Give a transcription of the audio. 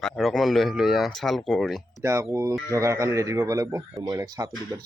আৰু অকণমান লৈ আহিলোঁ এয়া ছাল কুঁৱৰী। এতিয়া আকৌ জগাৰ কাৰণে ৰেডি কৰিব লাগিব আৰু মই চাহটো দিব।